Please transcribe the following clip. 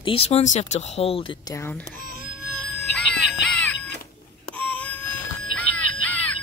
These ones you have to hold it down.